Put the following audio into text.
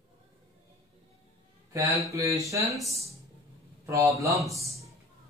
Calculations problems.